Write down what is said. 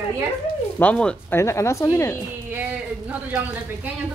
Vamos, ahí en la canasta, mire. Y nosotros llevamos de pequeño.